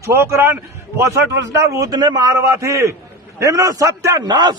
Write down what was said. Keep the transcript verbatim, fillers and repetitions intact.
છોકરાને, પોસઠ વર્ષના વૃદ્ધને મારવાથી એમનો સત્યાનાશ.